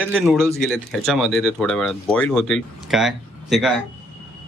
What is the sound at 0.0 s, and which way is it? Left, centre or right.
Speech, centre.